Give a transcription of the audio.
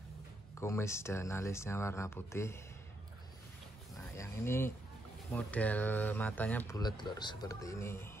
Kumis dan alisnya warna putih. Nah, yang ini model matanya bulat lur, seperti ini.